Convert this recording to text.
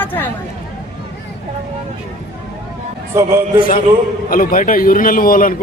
సభ అధ్యక్షులు. వాళ్ళు బయట యూరినల్ పోవాలనుకుంటున్నారు.